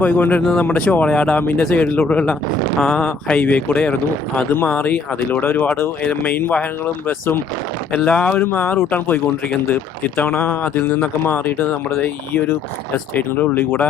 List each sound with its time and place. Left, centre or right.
0.0 s speech: left
0.7 s speech: centre
1.4 s speech: left
2.7 s speech: centre
3.4 s speech: left
6.0 s speech: left
7.9 s speech: left
8.4 s speech: left
11.5 s speech: left
12.0 s speech: left